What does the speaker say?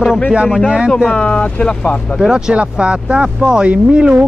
Rompiamo niente, ma ce l'ha fatta. Però ce l'ha fatta. Poi Milù,